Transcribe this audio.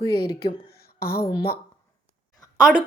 ആയിരിക്കും ആ ഉമ്മ.